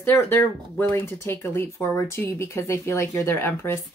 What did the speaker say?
They're willing to take a leap forward to you because they feel like you're their empress.